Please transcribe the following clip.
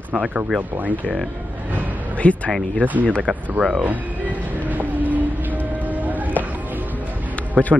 It's not like a real blanket. He's tiny. He doesn't need like a throw. Which one?